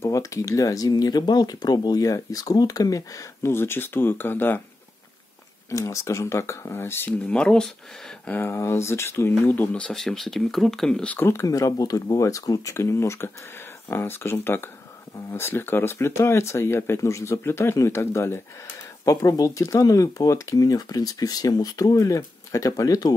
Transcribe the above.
Поводки для зимней рыбалки. Пробовал я и скрутками. Ну, зачастую, когда, скажем так, сильный мороз, зачастую неудобно совсем с этими скрутками работать. Бывает, скруточка немножко, скажем так, слегка расплетается, и опять нужно заплетать, ну и так далее. Попробовал титановые поводки, меня, в принципе, всем устроили. Хотя по лету